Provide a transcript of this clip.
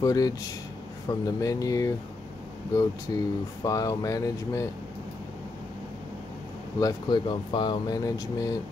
Footage from the menu, go to File Management, left click on File Management.